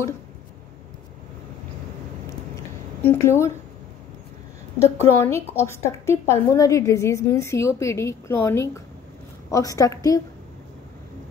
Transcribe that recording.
Include the chronic obstructive pulmonary disease, means COPD, chronic obstructive